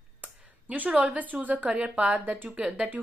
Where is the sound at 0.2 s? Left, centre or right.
Right.